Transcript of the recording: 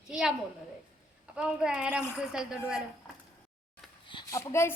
ചെയ്യാൻ പോകുന്നത്. അപ്പോൾ നമുക്ക് നേരെ നമുക്ക് സ്ഥലത്തോട്ട് പോയാലോ? അപ്പോൾ ഗൈസ്.